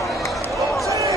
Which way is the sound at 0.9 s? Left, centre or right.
Right.